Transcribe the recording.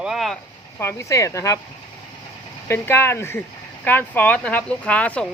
ว่าความพิเศษนะครับ เป็นก้าน ฟอสนะครับ ลูกค้าส่ง